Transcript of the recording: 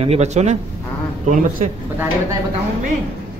बच्चों ने? हाँ। कौन बच्चे? बता रहे, बताऊं मैं।